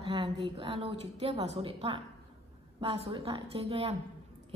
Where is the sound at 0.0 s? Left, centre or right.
Right.